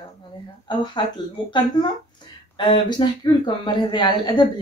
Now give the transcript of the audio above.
معناها أوحت المقدمة، باش نحكي لكم المرة هذه على الأدب.